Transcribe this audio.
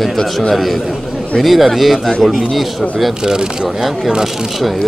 Presentazione a Rieti. Venire a Rieti col ministro e il Presidente della Regione è anche un'assunzione di